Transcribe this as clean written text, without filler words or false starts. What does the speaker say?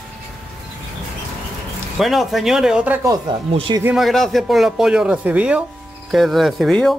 Bueno, señores, otra cosa. Muchísimas gracias por el apoyo recibido, que recibido.